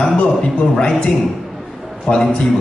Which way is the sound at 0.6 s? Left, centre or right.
Left.